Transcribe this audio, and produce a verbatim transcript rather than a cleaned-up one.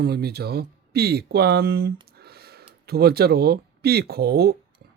의미죠. 闭关. 두 번째로 闭口.